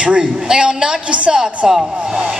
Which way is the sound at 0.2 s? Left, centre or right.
Right.